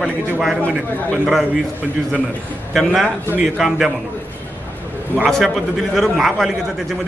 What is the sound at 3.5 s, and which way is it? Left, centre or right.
Speech, centre.